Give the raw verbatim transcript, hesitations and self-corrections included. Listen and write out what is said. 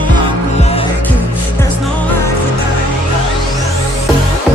Like you. There's no life without.